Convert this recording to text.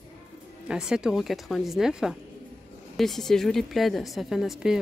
À 7,99 €. Ici, ces jolis plaids, ça fait un aspect